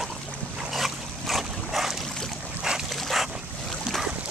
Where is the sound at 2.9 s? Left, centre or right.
Centre.